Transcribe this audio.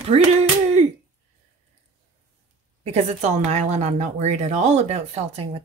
Pretty! Because it's all nylon, I'm not worried at all about felting with